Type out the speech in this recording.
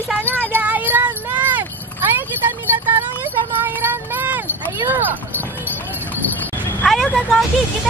Di sana ada Iron Man. Ayo kita minta tolong ya sama Iron Man. Ayo. Ayo Kak Koki, kita